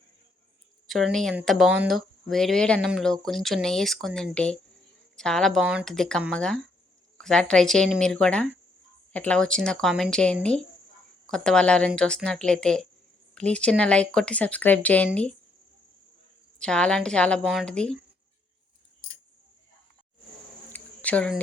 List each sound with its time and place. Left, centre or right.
0.9 s speech: centre
16.6 s speech: centre
20.7 s a sound: centre